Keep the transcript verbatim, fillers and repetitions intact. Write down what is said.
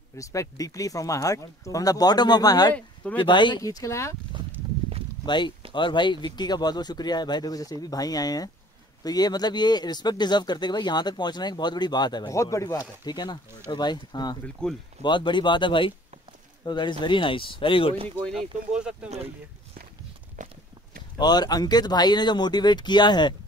Respect deeply from my heart, from the bottom of my heart कि भाई खींच के लाया। भाई। और भाई विक्की का बहुत बहुत शुक्रिया है भाई। देखो जैसे भी भाई आए हैं तो ये मतलब ये रिस्पेक्ट डिजर्व करते हैं कि भाई यहाँ तक पहुंचना एक बहुत बड़ी बात है भाई। बहुत बड़ी बात है। ठीक है ना? तो भाई हाँ बिल्कुल। बहुत बड़ी बात है भाई। तो that is very nice, very good. कोई नहीं कोई नहीं, तुम बोल सकते हो मेरे लिए। और अंकित भाई ने जो मोटिवेट किया है।